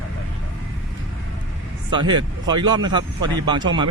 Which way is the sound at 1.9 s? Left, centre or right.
Centre.